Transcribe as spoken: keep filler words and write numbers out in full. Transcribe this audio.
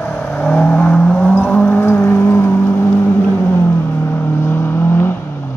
(no speech)